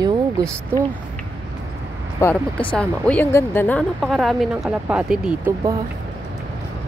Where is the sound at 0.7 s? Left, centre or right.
Centre.